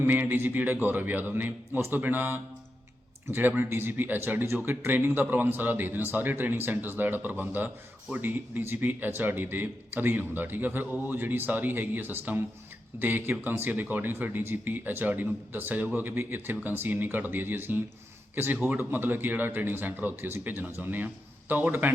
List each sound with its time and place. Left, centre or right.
0.0 s speech: right